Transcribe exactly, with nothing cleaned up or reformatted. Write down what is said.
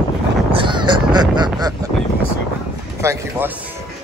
Thank you, boss.